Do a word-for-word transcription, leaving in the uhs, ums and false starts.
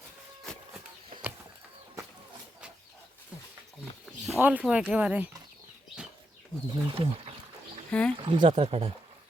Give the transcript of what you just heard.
অল্প একেবারে। হ্যাঁ, যাত্রা কাটা।